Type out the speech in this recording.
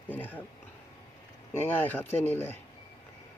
นี่นะครับ ง่ายๆครับเส้นนี้เลย